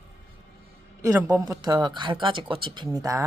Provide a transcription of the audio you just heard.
이른 봄부터 가을까지 꽃이 핍니다.